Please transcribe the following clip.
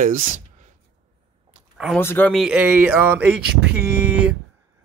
I also got me a HP.